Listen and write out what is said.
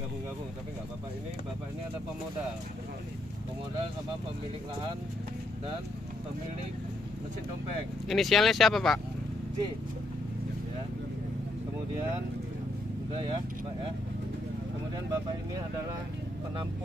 Gabung-gabung, tapi nggak apa-apa. Ini Bapak ini ada pemodal, pemodal sama pemilik lahan dan pemilik mesin dompeng. Inisialnya siapa, Pak? J. Ya. Kemudian udah ya, Pak ya. Kemudian Bapak ini adalah penampung.